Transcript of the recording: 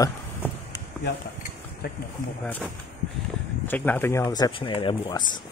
Yata. Check mo kung Natin. Check natin yung reception area bukas.